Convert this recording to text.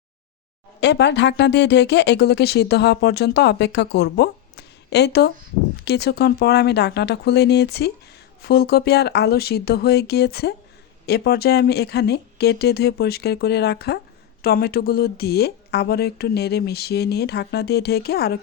এবার ঢাকনা দিয়ে ঢেকে এগুলোকে সিদ্ধ হওয়া পর্যন্ত অপেক্ষা করব। এই তো কিছুক্ষণ পর আমি ঢাকনাটা খুলে নিয়েছি। ফুলকপি আর আলু সিদ্ধ হয়ে গিয়েছে। এ পর্যায়ে আমি এখানে কেটে ধুয়ে পরিষ্কার করে রাখা টমেটোগুলো দিয়ে আবারও একটু নেড়ে মিশিয়ে নিয়ে ঢাকনা দিয়ে ঢেকে আরও।